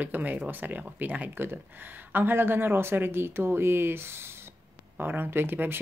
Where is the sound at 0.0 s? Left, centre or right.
Right.